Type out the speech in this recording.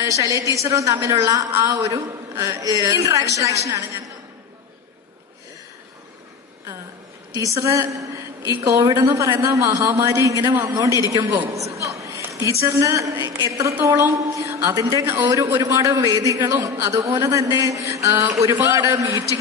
ശൈലജ ടീച്ചറും തമ്മിലുള്ള ആ ഒരു ഇന്ററാക്ഷനാണ് ഞാൻ. ടീച്ചറ് ഈ കോവിഡ് എന്ന് പറയുന്ന മഹാമാരി ഇങ്ങനെ വന്നുകൊണ്ടിരിക്കുമ്പോൾ ടീച്ചറിന് എത്രത്തോളം അതിന്റെ ഒരുപാട് വേദികളും അതുപോലെ തന്നെ ഒരുപാട് മീറ്റിംഗ്.